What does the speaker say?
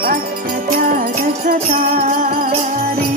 Bhakta.